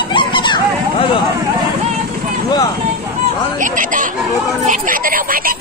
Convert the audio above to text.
ఎక్కద్దు. ఎక్కద్దు నువ్వు బండి.